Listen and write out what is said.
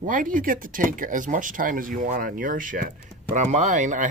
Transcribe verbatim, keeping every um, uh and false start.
Why do you get to take as much time as you want on your shed, but on mine I